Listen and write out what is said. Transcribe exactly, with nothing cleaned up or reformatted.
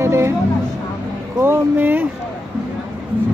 Come.